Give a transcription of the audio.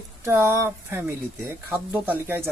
একটা ফ্যামিলিতে খাদ্য তালিকায়।